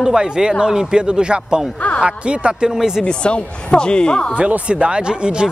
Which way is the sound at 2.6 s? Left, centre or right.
Centre.